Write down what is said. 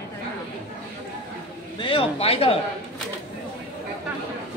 没有白的。